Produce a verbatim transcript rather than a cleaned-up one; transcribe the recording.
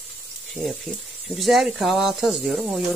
Şey yapayım. Şimdi güzel bir kahvaltı hazırlıyorum. O yorum.